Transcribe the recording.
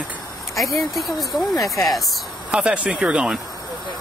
I didn't think I was going that fast. How fast do you think you were going?